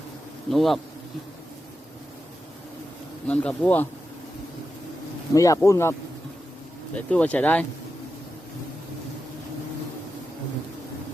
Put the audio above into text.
หนูครับ นั่นกับวัว ไม่อยากปุ้นครับ แต่ถือว่าใช้ได้